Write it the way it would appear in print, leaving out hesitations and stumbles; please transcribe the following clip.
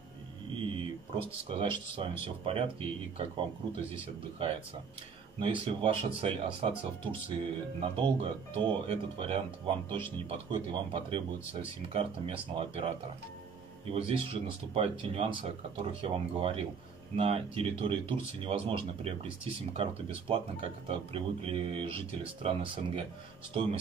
И просто сказать, что с вами все в порядке и как вам круто здесь отдыхается. Но если ваша цель остаться в Турции надолго, то этот вариант вам точно не подходит и вам потребуется сим-карта местного оператора. И вот здесь уже наступают те нюансы, о которых я вам говорил. На территории Турции невозможно приобрести сим-карту бесплатно, как это привыкли жители стран СНГ. Стоимость